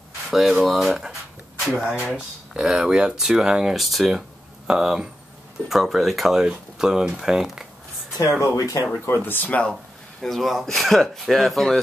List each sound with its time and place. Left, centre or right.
0.3 s speech: centre
8.2 s speech: left
9.0 s speech: left
10.2 s speech: centre